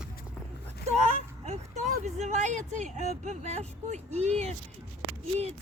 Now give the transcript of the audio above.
Хто обзиває цей БМВшку і